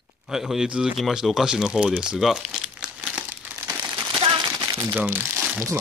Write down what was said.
はい、ほいで続きましてお菓子の方ですが、じゃん、持つな。